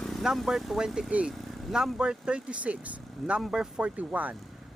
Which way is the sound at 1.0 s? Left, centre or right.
Right.